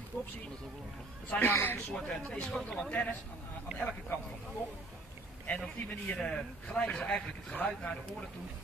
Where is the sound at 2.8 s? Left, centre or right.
Left.